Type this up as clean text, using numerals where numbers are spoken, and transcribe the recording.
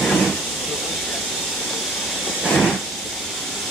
(no speech)